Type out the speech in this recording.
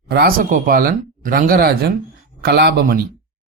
Rajagopalan, Rangarajan, Kalabamani.